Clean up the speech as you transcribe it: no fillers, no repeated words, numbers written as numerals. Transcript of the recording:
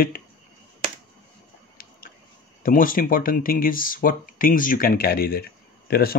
The most important thing is what things you can carry there. There are some